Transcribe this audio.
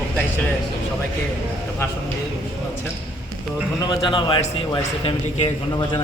বক্তা হিসেবে সবাইকে একটা ভাষণ দিয়ে শোনাচ্ছেন। তো ধন্যবাদ জানাবো ওয়াইআরসি ফ্যামিলিকে ধন্যবাদ জানাচ্ছি।